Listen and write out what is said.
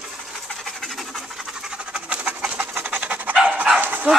Go.